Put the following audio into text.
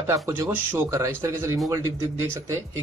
पे आपको जो वो शो कर रहा है। इस तरीके से रिमूवल देख सकते हैं।